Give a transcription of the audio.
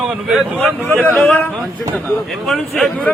ఎప్పటి నుంచి?